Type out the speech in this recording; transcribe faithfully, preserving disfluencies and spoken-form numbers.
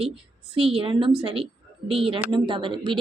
C இரண்டும் சரி, D இரண்டும் தவறு. விடை.